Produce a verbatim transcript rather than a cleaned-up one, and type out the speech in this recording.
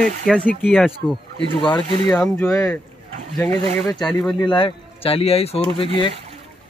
कैसे किया इसको? ये जुगाड़ के लिए हम जो है जगह जगह पे चाली बल्ली लाए। चाली आई सौ रुपए की एक।